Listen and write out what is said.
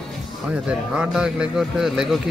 Oh ya, there is hot dog, Lego, Lego.